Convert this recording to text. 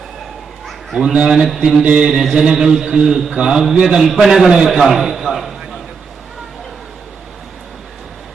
പൂന്താനത്തിന്റെ രചനകൾക്ക് കാവ്യകൽപ്പനകളേക്കാൾ.